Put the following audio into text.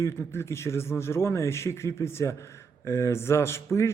Не тільки через лонжерони, а ще й кріпляться за шпильки.